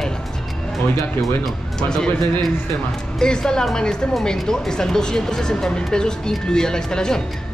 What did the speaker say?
Adelante. Oiga, qué bueno. ¿Cuánto cuesta ese sistema? Esta alarma en este momento está en 260.000 pesos, incluida la instalación.